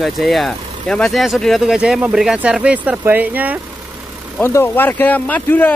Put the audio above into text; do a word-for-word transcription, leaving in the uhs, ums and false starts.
Jaya. Yang pastinya Sudiro Tungga Jaya memberikan servis terbaiknya untuk warga Madura.